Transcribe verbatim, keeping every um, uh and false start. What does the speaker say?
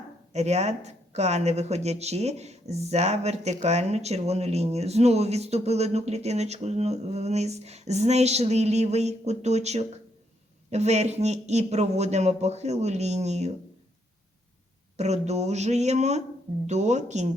рядка, не виходячи за вертикальну червону лінію. Знову відступили одну клітиночку вниз, знайшли лівий куточок верхній і проводимо похилу лінію. Продовжуємо до кінця.